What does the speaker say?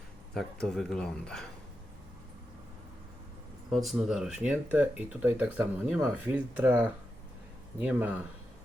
Tak to wygląda. Mocno zarośnięte i tutaj tak samo nie ma filtra, nie ma.